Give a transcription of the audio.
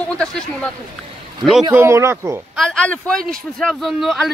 Unterstrich Monaco. Loco Monaco. Alle folgen, ich bin Trabzon, nur alle.